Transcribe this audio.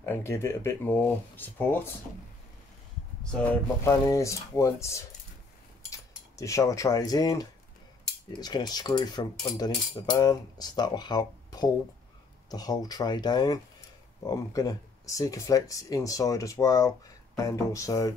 And give it a bit more support. So my plan is, once the shower tray is in, it's going to screw from underneath the van, so that will help pull the whole tray down. But I'm going to Sikaflex inside as well, and also